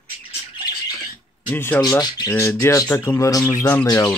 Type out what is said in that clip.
İnşallah diğer takımlarımızdan da yavru.